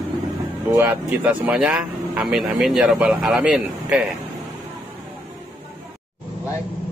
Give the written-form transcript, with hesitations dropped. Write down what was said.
Buat kita semuanya. Amin amin ya robbal alamin. Oke. Like.